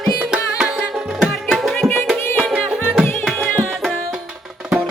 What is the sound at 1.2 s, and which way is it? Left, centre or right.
Music, centre.